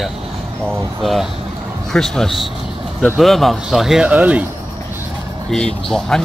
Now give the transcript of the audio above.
Of Christmas. The Ber months are here early in.